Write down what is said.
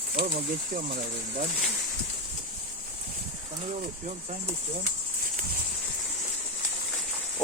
Oğlum o geçiyor amına koyayım. Ben sana yol açıyorum, sen geçiyorsun.